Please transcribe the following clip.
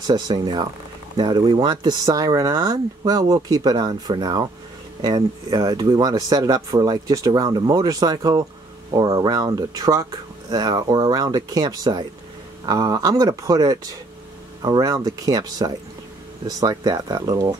Processing now. Now, do we want the siren on? Well, we'll keep it on for now. And do we want to set it up for like just around a motorcycle or around a truck or around a campsite? I'm going to put it around the campsite, just like that, that little